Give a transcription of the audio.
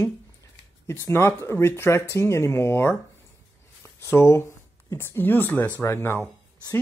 It's not retracting anymore, so it's useless right now.